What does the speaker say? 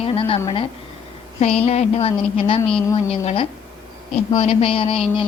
നമ്മുടെ സെയിലായിട്ട് വന്നിരിക്കുന്ന മീൻ കുഞ്ഞുങ്ങൾ. ഇപ്പോൾ ഒരു പെയർ ഏഞ്ചൽ.